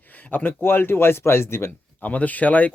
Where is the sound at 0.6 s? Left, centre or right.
Left.